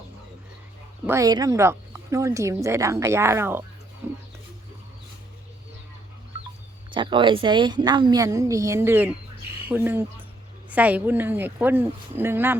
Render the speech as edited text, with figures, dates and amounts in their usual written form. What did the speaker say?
บ่เห็นนำดอกโยนถิ่มใส่ถังขยะแล้ว จักเอาไว้ไสนำเมี้ยนมันสิเห็นเดิน ผู้หนึ่งใส่ผู้หนึ่งให้คนหนึ่งนำ